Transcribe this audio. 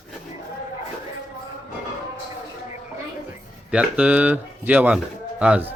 त्यात जेवण आज.